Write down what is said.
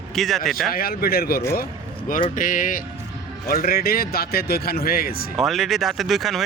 কি জাত এটা? সাহিওয়াল বিডের গরু। গরুটি অলরেডি দাঁতে দুইখান হয়ে গেছে। অলরেডি দাঁতে দুইখান হয়ে।